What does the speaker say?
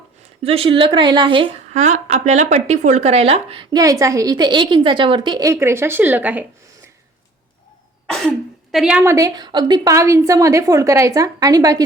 जो शिल्लक राहिला आहे हा आपल्याला पट्टी फोल्ड करायला घ्यायचा आहे. इथे 1 इंचाच्या वरती एक रेषा शिल्लक आहे. तर यामध्ये अगदी पाव इंचमध्ये फोल्ड करायचा आणि बाकी.